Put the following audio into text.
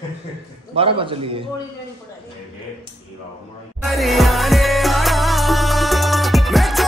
12 बज लिए।